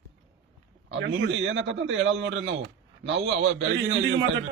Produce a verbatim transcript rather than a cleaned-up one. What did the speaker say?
ಅದ್ ಮುಂದೆ ಏನಾಕತ್ತಂತ ಹೇಳಲ್ಲ ನೋಡ್ರಿ ನಾವು. ನಾವು ಅವ ಬೆಳಗ್ಗೆ. ಮಾತಾಡಿ.